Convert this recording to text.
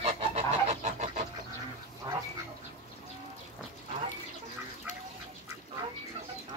(no speech)